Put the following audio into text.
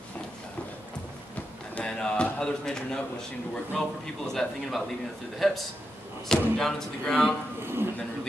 And then Heather's major note, which seemed to work well for people, is that thinking about leading it through the hips. So down into the ground, and then release.